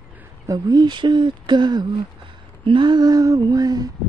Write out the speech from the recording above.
that we should go another way.